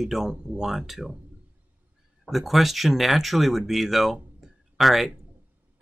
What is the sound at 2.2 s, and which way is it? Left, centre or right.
Speech, centre.